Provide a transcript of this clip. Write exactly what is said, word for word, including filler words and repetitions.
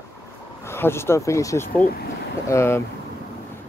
I just don't think it's his fault. Um,